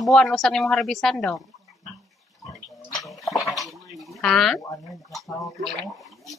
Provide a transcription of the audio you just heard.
Buwan usa nimo harbisan dong? Ha?